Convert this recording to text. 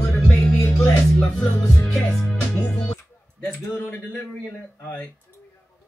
Would've made me a classic. My flow was sarcastic. Moving with that's good on the delivery and that. All right.